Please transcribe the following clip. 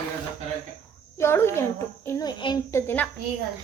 7, 8, ಇನ್ನು 8 ದಿನ.